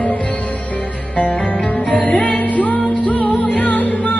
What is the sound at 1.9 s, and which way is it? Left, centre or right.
Music, left.